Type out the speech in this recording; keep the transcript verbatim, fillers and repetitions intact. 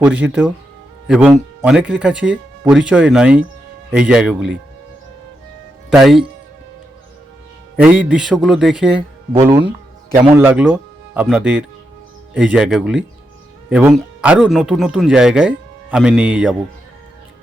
পরিচিত এবং অনেকের কাছে পরিচয় নয় এই জায়গাগুলি। তাই এই দৃশ্যগুলো দেখে বলুন কেমন লাগলো আপনাদের এই জায়গাগুলি, এবং আরও নতুন নতুন জায়গায় আমি নিয়ে যাব।